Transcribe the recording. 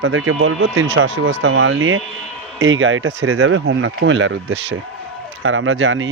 আপনাদেরকে বলবো 380 বস্তা মাল নিয়ে এই গাড়িটা ছেড়ে যাবে হোমনা কুমিল্লার উদ্দেশ্যে। আর আমরা জানি।